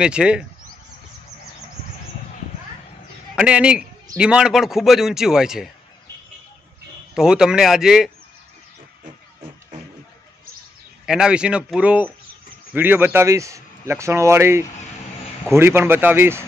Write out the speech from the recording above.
છે અને એની ડિમાન્ડ પણ ખૂબ જ ઊંચી હોય છે. તો હું તમને આજે એના વિશેનો પૂરો વિડીયો બતાવીશ, લક્ષણોવાળી ઘોડી પણ બતાવીશ.